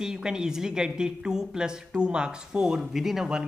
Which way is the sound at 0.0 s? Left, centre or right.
Centre.